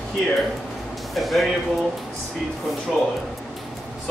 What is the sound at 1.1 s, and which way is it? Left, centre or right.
Speech, centre.